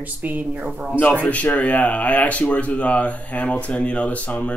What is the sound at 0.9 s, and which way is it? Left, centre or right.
Speech, left.